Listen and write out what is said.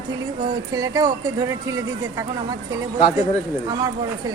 ও ছেলেটা ওকে ধরে ঠেলে দিয়েছে। তখন আমার ছেলে বলছে, কাকে ধরে ঠেলে দিয়েছে? আমার বড় ছেলে।